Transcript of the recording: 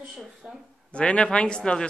Düşürsün. Zeynep hangisini alıyorsun?